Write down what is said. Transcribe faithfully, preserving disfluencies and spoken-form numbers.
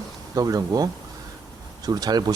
더블 전구. 저로 잘 보시.